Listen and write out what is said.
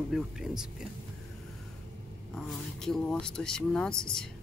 Люблю, в принципе. Кило 117.